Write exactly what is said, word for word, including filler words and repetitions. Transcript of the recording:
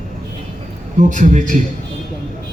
लोकसभेची.